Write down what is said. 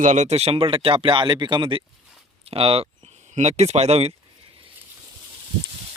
झालं तर 100% आपल्या आले पिकामध्ये नक्कीच फायदा होईल.